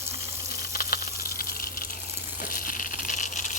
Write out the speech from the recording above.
(no speech)